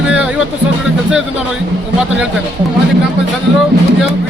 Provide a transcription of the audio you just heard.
50,000 ಕೆಲಸ ಇದೆ ಅಂತ ನಾನು ಈ ಮಾತನ್ನು ಹೇಳ್ತೇನೆ. ಮಾಜಿ ಗ್ರಾಮ ಪಂಚಾಯತ್ ಸದಸ್ಯರು.